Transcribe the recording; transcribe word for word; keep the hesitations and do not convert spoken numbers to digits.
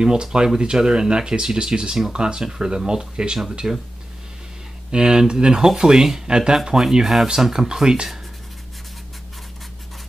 Multiplied with each other. In that case, you just use a single constant for the multiplication of the two. And then hopefully at that point you have some complete.